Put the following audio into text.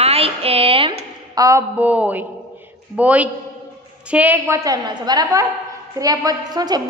I am a boy. Boy છે એક વચનમાં છે, બરાબર? ક્રિયાપદ શું છે?